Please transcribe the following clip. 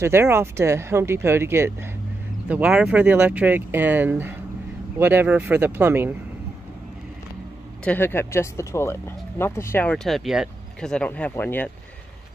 So they're off to Home Depot to get the wire for the electric and whatever for the plumbing to hook up just the toilet. Not the shower tub yet, because I don't have one yet.